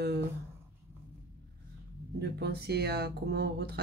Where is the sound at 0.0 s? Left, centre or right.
Right.